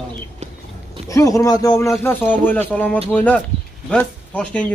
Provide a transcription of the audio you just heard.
Shu hurmatli obunachilar, sog' bo'linglar, salomat bo'linglar. Biz Toshkentga.